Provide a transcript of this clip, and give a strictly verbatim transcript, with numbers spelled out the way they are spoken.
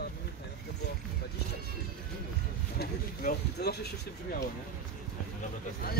Minuta, na przykład było dwadzieścia trzy minuty. No. I to zawsze śmiesznie brzmiało, nie? Dobra, to jest.